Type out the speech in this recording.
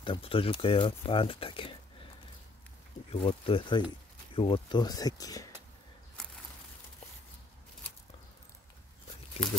다 묻어줄 거예요. 반듯하게. 요것도 해서 요것도 새끼도.